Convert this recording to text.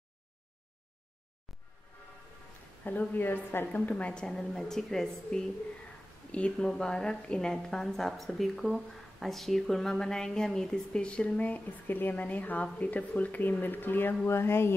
Hello viewers, welcome to my channel magic recipe. Eid Mubarak in advance आप सभी को। आज शीर खुरमा बनाएंगे हम ईद स्पेशल में। इसके लिए मैंने half litre full cream milk लिया हुआ है। ये।